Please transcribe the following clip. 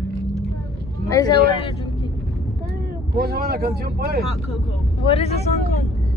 No Is that what you're drinking? ¿Cómo se llama la canción, pues? Hot cocoa. What is the song called?